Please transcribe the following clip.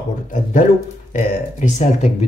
الدلو، رسالتك.